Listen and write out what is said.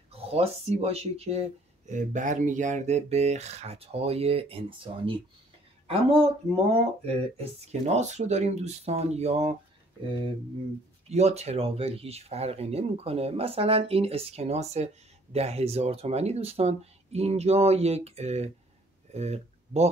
خاصی باشه که برمیگرده به خطای انسانی. اما ما اسکناس رو داریم دوستان، یا travel، هیچ فرقی نمی‌کنه. مثلا این اسکناس 10,000 تومنی دوستان، اینجا یک با.